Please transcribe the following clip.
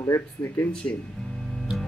Lips ni Kenshin.